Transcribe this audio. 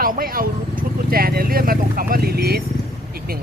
เราไม่เอาชุดกุญแจเนี่ยเลื่อนมาตรงคำว่า release อีกหนึ่ง